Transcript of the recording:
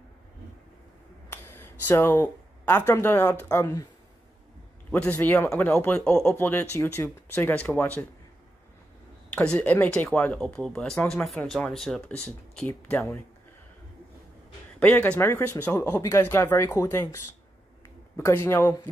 So after I'm done with this video, I'm gonna upload it to YouTube so you guys can watch it. Cause it may take a while to upload, but as long as my phone's on, it should keep downloading. But yeah, guys, Merry Christmas. I hope you guys got very cool things. Because, you know,